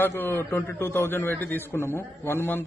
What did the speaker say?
22,000 పెట్టి తీసుకున్నాము. 1 మంత్.